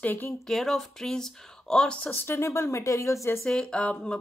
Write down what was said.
Taking care of trees और sustainable materials जैसे।